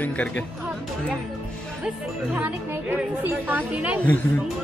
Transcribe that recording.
करके। बस ध्यान रखना है कि।